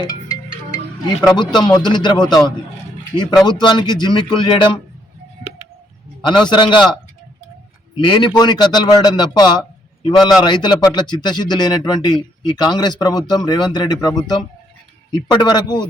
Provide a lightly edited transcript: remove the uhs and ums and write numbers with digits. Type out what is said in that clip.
ఈ ప్రభుత్వం మొద్దు నిద్రపోతూ ఉంది. ఈ ప్రభుత్వానికి జిమ్మిక్కులు చేయడం, అనవసరంగా లేనిపోని కథలు పడడం తప్ప ఇవాళ రైతుల పట్ల చిత్తశుద్ధి లేనటువంటి ఈ కాంగ్రెస్ ప్రభుత్వం, రేవంత్ రెడ్డి ప్రభుత్వం ఇప్పటి వరకు.